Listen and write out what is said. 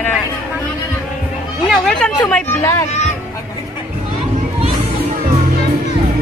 Na, welcome to my vlog.